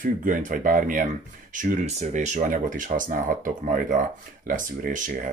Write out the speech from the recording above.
Függönyt vagy bármilyen sűrű szövésű anyagot is használhattok majd a leszűréséhez.